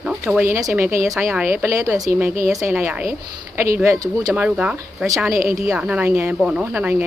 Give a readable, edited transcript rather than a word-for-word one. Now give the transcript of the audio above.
နော်။ထားဝယ်ရေနက်စီမံကိန်းရပ်ဆိုင်းရတယ်ပုလဲသွယ်စီမံကိန်းရပ်ဆိုင်းလိုက်ရတယ်။အဲ့ဒီအတွက်ခုကျမတို့ကရုရှားနဲ့အိန္ဒိယနှစ်နိုင်ငံပေါ့နော်နှစ်နိုင်ငံ။